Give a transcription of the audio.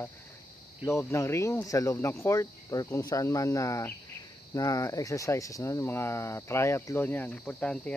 loob ng ring, sa loob ng court, or kung saan man na exercises, no? Mga triathlon yan. Importante.